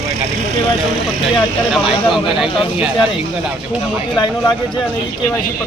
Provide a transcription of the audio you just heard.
ઈ કેવાયસીની પ્રક્રિયા અત્યારે મામલતદાર ઓફિસમાં ચાલુ છે, ત્યારે ખૂબ મોટી લાઈનો લાગે છે અને ઈ કેવાયસી.